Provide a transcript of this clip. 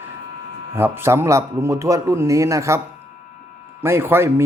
ครับสำหรับหลวงปู่ทวดรุ่นนี้นะครับ ไม่ค่อยมี